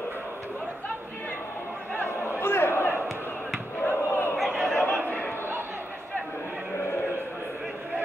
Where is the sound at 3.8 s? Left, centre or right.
Left.